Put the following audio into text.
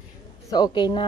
So, okay na.